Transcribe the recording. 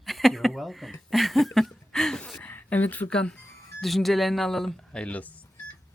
You're welcome. Evet Furkan, düşüncelerini alalım. Hayırlı olsun.